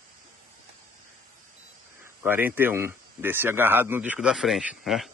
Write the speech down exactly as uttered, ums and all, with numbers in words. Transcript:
quarenta e um. Desci agarrado no disco da frente, né?